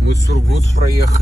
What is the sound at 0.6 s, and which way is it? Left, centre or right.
Speech, left.